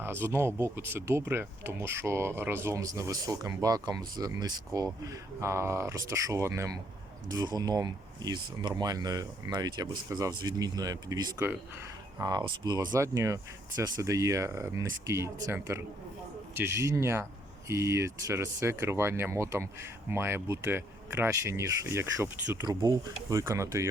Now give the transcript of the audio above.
З одного боку, це добре, тому що разом з невисоким баком, з низько розташованим двигуном і з нормальною, навіть я би сказав, з відмінною підвіскою, особливо задньою, це все дає низький центр тяжіння, і через це керування мотом має бути краще, ніж якщо б цю трубу виконати.